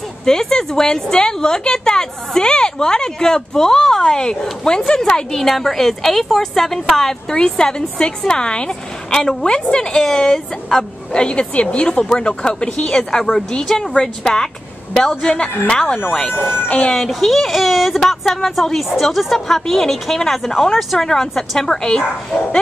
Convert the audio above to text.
This is Winston. Look at that sit. What a good boy. Winston's ID number is A4753769. And Winston is, you can see a beautiful brindle coat, but he is a Rhodesian Ridgeback Belgian Malinois. And he is about 7 months old. He's still just a puppy, and he came in as an owner surrender on September 8th.